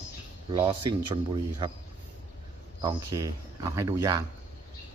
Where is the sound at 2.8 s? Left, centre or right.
Centre.